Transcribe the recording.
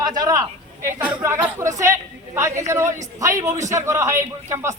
যারা এই তার উপরে আঘাত করেছে তাকে যেন স্থায়ী বহিষ্কার করা হয় এই ক্যাম্পাস।